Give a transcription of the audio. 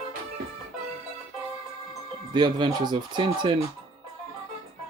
The Adventures of Tintin.